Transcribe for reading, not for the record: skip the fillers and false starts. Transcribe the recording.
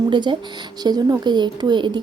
মুড়ে যায়, সেজন্য ওকে একটু এদিক।